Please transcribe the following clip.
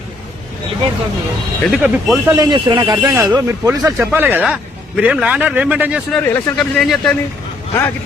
ఎందుకు మీ పోలీసు వాళ్ళు ఏం చేస్తున్నారు నాకు అర్థం కాదు. మీరు పోలీసు వాళ్ళు చెప్పాలి కదా. మీరు ఏం ల్యాండ్ ఆర్డర్ ఏం మెయింటైన్ చేస్తున్నారు? ఎలక్షన్ కమిషన్ ఏం చేస్తుంది?